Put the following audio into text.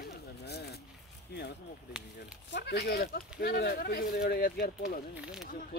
घरमा तिमी आउँछ, म पुऱ्याइदिन्छु। कोही कोही बेला एउटा यादगार पलहरू पनि हुन्छ नि।